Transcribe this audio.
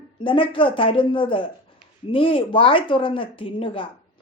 നിനക്ക് തരുന്നത് നീ വായ് തുറന്ന് തിന്നുക.